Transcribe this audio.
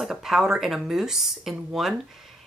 Like a powder and a mousse in one.